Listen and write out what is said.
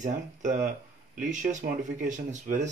The Lesia's modification is very